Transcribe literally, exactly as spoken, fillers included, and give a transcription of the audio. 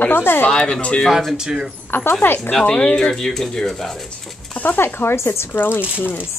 I thought that five and two. Five and two. I thought that card, nothing either of you can do about it. I thought that card said scrolling penis.